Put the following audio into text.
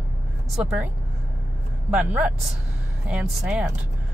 Slippery, mud and ruts, and sand.